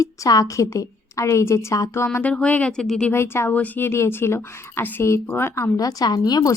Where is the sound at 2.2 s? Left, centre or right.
Centre.